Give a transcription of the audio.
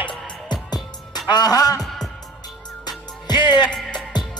Uh-huh. Yeah.